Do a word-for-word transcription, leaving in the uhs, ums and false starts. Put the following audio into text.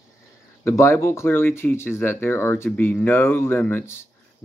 The Bible clearly teaches that there are to be no limits.